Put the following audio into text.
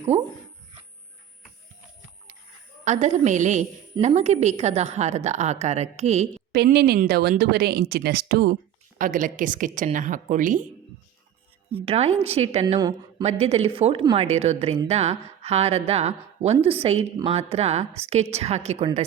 ಅದರ ಮೇಲೆ ನಮಗೆ ಬೇಕಾದ ಹಾರದ ಆಕಾರಕ್ಕೆ ಪೆನ್ನಿನಿಂದ 1.5 ಇಂಚಿನಷ್ಟು ಅಗಲಕ್ಕೆ ಸ್ಕೆಚ್ಚನ್ನು ಹಾಕ್ಕೊಳ್ಳಿ. ಡ್ರಾಯಿಂಗ್ ಶೀಟನ್ನು ಮಧ್ಯದಲ್ಲಿ ಫೋಲ್ಡ್ ಮಾಡಿರೋದ್ರಿಂದ ಹಾರದ ಒಂದು ಸೈಡ್ ಮಾತ್ರ ಸ್ಕೆಚ್ ಹಾಕಿಕೊಂಡ್ರೆ.